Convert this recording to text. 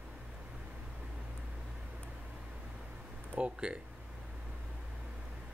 Okei.